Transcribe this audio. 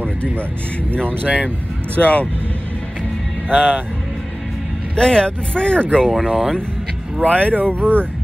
Want to do much, you know what I'm saying? So, they have the fair going on right over.